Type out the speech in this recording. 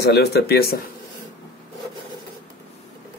Salió esta pieza.